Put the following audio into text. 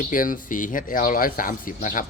เป็น 4HL 130 นะครับ